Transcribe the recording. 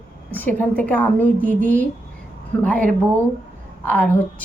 সেখান থেকে আমি, দিদি, ভাইয়ের বউ আর হচ্ছে।